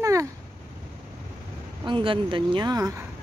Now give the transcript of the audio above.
Na. Ang ganda niya.